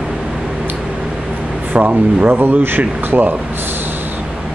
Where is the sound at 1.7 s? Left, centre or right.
Right.